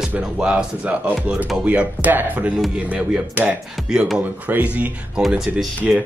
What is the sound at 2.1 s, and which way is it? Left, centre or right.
Speech, right.